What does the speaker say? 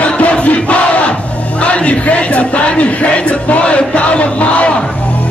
Готов ебало. Они хейтят, но этого мало.